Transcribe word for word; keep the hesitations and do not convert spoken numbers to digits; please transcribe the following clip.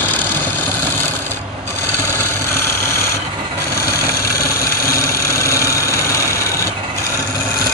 (no speech)